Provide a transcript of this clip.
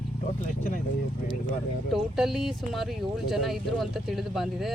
Total ಎಷ್ಟು ಜನ ಇದ್ದಾರೆ? ಟೋಟಲಿ ಸುಮಾರು 7 ಜನ ಇದ್ರು ಅಂತ ತಿಳಿದು ಬಂದಿದೆ.